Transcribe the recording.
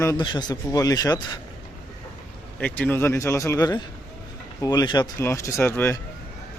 উদ্দেশ্য আছে পূবালী 7, একটি নৌযানই চলাচল করে। পূবালী 7 লঞ্চটি ছাড়বে।